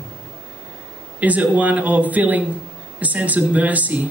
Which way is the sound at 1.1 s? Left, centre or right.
Right.